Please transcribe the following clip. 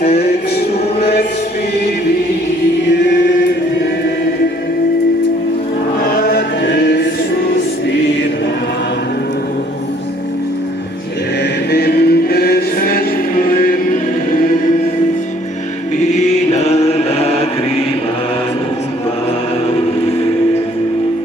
Exules filii Evae, ad te suspiramus, gementes et flentes in hac lacrimarum valle.